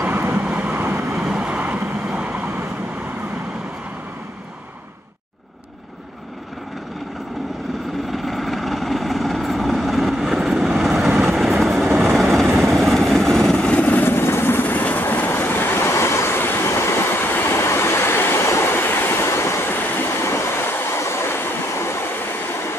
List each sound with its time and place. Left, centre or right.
0.0 s vehicle: right
1.1 s vehicle: centre
1.6 s vehicle: right
8.1 s vehicle: centre; by 14.0 s left
14.0 s vehicle: left
16.3 s train: left
18.7 s train: left